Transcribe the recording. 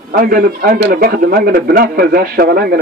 أنغن بخدم أنغن بنفذ الشغل أنغن.